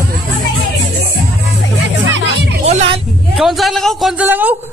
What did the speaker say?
कौन सा लगाओ, कौन सा लगाओ?